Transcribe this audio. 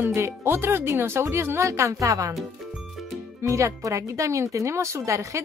Donde otros dinosaurios no alcanzaban. Mirad, por aquí también tenemos su tarjeta.